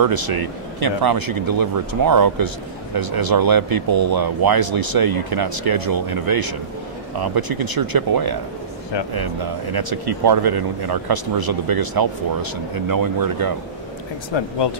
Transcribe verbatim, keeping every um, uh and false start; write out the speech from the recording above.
Courtesy. Can't Yeah. promise you can deliver it tomorrow because, as, as our lab people uh, wisely say, you cannot schedule innovation, uh, but you can sure chip away at it. Yeah. And, uh, and that's a key part of it, and, and our customers are the biggest help for us in, in knowing where to go. Excellent. Well,